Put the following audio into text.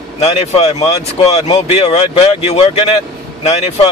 95 Mod Squad Mobile right back. You working it? 95.